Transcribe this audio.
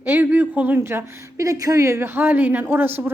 Ev büyük olunca bir de köy evi haliyle orası.